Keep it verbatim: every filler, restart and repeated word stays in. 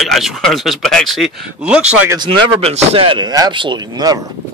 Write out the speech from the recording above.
I swear this back seat looks like it's never been sat in. Absolutely never.